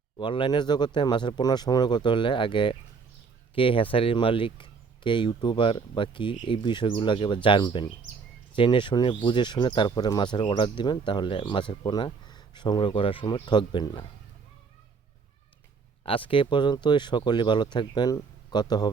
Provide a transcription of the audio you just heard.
অনলাইনের জগতে মাছের পোনা সংগ্রহ করতে হলে আগে কে হ্যাচারির মালিক, কে ইউটিউবার বা কি, এই বিষয়গুলো আগে জানবেন। জেনে শুনে বুঝে শুনে তারপরে মাছের অর্ডার দিবেন, তাহলে মাছের পোনা সংগ্রহ করার সময় ঠকবেন না। আজকে এ পর্যন্তই, সকলে ভালো থাকবেন। কথা হবে।